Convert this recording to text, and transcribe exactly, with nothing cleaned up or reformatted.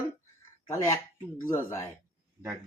তাহলে একটু বোঝা যায়। ডাক।